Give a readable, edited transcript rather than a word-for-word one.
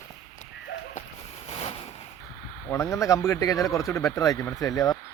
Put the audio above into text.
ഉണങ്ങുന്ന കമ്പ് കിട്ടിക്കഴിഞ്ഞാൽ കുറച്ചുകൂടി ബെറ്റർ ആയിരിക്കും, മനസ്സിലായില്ലേ? അതാ.